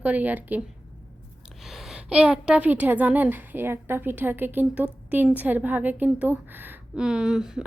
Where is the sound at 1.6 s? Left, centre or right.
Centre.